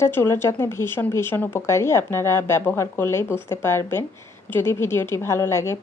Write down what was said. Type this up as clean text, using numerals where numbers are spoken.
এটা চুলের যত্নে ভীষণ ভীষণ উপকারী, আপনারা ব্যবহার করলেই বুঝতে পারবেন। যদি ভিডিওটি ভালো লাগে।